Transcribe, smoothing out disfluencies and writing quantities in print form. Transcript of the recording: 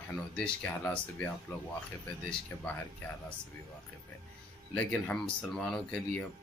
देश के हालात से भी आप लोग वाकिफ़ है, देश के बाहर के हालात से भी वाकिफ़ है, लेकिन हम मुसलमानों के लिए।